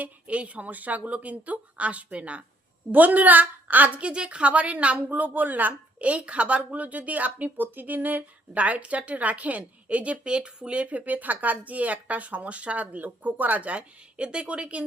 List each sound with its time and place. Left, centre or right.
0.0 s a woman's voice: right